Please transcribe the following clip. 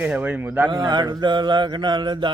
છે ભાઈ, હું દાગીના 8-10 લાખના.